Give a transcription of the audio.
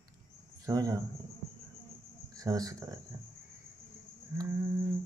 सो जाओ, सब सुता रहता है।